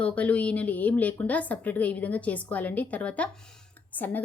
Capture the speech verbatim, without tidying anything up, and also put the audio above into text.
తోకలు ఈనెలు ఏం లేకుండా సపరేట్గా ఈ విధంగా చేసుకోవాలండి. తర్వాత సన్నగా.